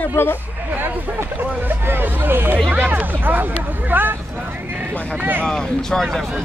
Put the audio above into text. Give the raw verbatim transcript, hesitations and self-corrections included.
Brother. Hey, you got to. I don't give a fuck. You might have to uh, charge that for.